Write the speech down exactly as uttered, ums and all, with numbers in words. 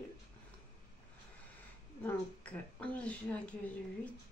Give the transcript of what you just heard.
Donc onze virgule huit.